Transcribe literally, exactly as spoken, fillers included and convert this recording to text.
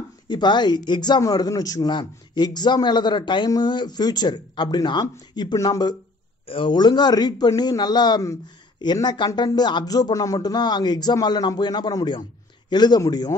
இப்போ எக்ஸாம் வருதுன்னு வச்சுக்கோங்களேன். எக்ஸாம் எழுதுகிற டைமு ஃப்யூச்சர் அப்படின்னா இப்போ நம்ம ஒழுங்காக ரீட் பண்ணி நல்லா என்ன கண்டென்ட்டு அப்சர்வ் பண்ணால் மட்டும்தான் அங்கே எக்ஸாம் ஹாலில் நம்ம போய் என்ன பண்ண முடியும், எழுத முடியும்.